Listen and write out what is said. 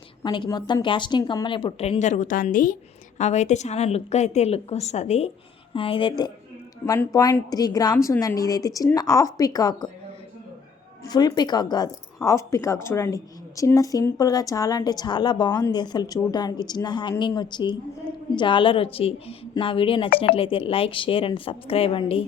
మనకి మొత్తం క్యాస్టింగ్ కమ్మలు ఇప్పుడు ట్రెండ్ జరుగుతుంది. అవైతే చాలా లుక్ అయితే లుక్ వస్తుంది. ఇదైతే 1.3 గ్రామ్స్ ఉందండి. ఇదైతే చిన్న half peacock, full peacock కాదు, హాఫ్ పీకాక్. చూడండి, చిన్న సింపుల్గా చాలా అంటే చాలా బాగుంది అసలు చూడడానికి. చిన్న హ్యాంగింగ్ వచ్చి జాలర్ వచ్చి. నా వీడియో నచ్చినట్లయితే like, share and subscribe అండి.